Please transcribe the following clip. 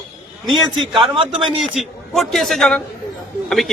নিয়েছি, কার মাধ্যমে নিয়েছি, কোর্টকে এসে জানান। আমি।